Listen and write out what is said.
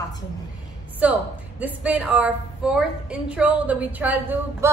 So this has been our fourth intro that we try to do, but.